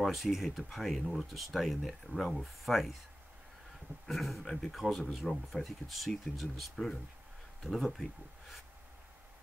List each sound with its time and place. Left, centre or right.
0.0 s speech: centre
4.1 s speech: centre